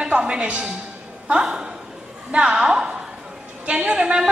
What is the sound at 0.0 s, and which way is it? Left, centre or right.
Speech, centre.